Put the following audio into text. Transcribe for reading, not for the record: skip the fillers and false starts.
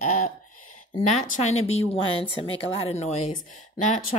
Up, not trying to be one to make a lot of noise, not trying.